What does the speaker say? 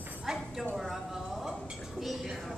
Adorable.